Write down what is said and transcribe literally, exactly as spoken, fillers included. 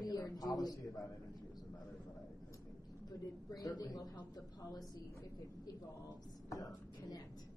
We are Our policy about energy is another, but I, I think But it, branding Certainly. will help the policy if it evolves, Yeah. connect.